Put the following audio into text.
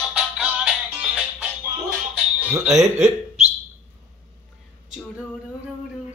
Ei, ei.